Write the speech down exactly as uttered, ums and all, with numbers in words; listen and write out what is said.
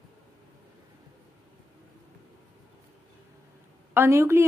A nuclear.